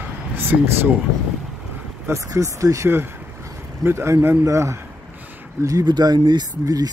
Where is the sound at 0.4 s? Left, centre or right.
Right.